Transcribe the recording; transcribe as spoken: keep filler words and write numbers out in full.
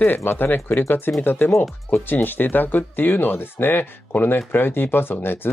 て、またね、クレカ積み立てもこっちにしていただくっていうのはですね、このね、プライオリティパスをね、ずっ